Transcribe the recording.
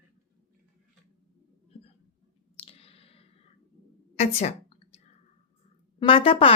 আচ্ছা, মাতা।